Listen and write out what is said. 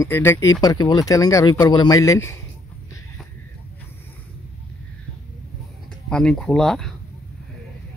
এটা এই পারকে বলে তেলেঙ্গা আর ওই পার বলে মাইলাইল। পানি খোলা।